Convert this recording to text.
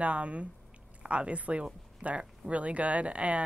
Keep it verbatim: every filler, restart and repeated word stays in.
Um, obviously, they're really good. And